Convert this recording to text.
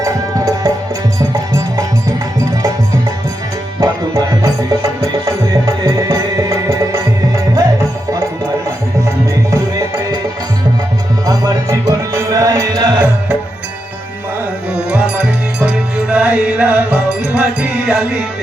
মা তোমার বাঁশির সুরে সুরেতে, মা তোমার বাঁশির সুরে সুরেতে আমার জীবন জুড়াইলা, মা গো আমার জীবন জুড়াইলা বাউল ভাটিয়ালিতে।